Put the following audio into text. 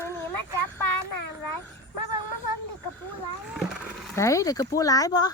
มื้อนี้มาจับปลาน้ำไหลมาเบิ่งมาเบิ่งเด็กกระปูหลาย ใส่เด็กกระปูหลายบ่